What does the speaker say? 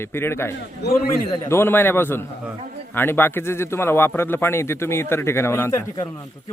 Period काय? 2 महिने झाले. 2 महिन्यापासून. आणि बाकीचं जे तुम्हाला वापरातलं पाणी आहे ते तुम्ही इतर ठिकाणाहून आणता? इतर ठिकाणून आणतो.